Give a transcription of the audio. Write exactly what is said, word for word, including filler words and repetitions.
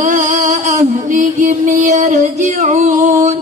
أهلهم يرجعون.